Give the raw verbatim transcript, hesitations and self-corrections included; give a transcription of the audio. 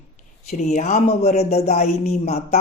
Shriram वरददायिनी Mata.